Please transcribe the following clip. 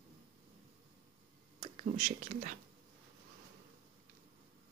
Bakın bu şekilde.